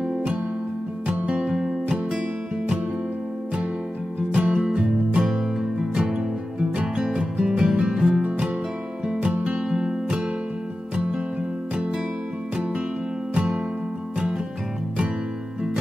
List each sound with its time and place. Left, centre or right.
0.0 s music: right
1.5 s music: centre
4.3 s music: right
13.3 s music: right